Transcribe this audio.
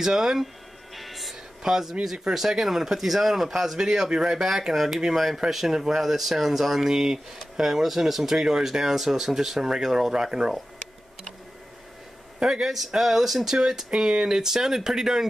On. Pause the music for a second. I'm going to put these on. I'm going to pause the video. I'll be right back, and I'll give you my impression of how this sounds on the... We're listening to some Three Doors Down, so just some regular old rock and roll. Alright guys, listen to it, and it sounded pretty darn